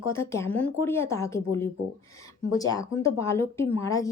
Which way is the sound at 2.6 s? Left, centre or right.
Centre.